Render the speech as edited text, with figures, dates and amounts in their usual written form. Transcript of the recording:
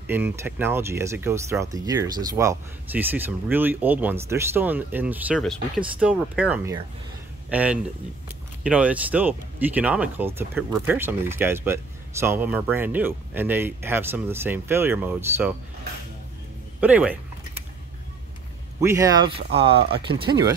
In technology as it goes throughout the years as well. So you see some really old ones, they're still in service. We can still repair them here. And you know, it's still economical to repair some of these guys, but some of them are brand new and they have some of the same failure modes. So, but anyway, we have a continuous.